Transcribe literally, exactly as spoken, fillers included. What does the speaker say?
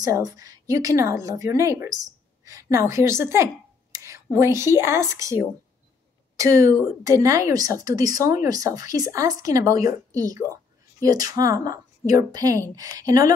Yourself, you cannot love your neighbors. Now, here's the thing. When he asks you to deny yourself, to disown yourself, he's asking about your ego, your trauma, your pain, and all of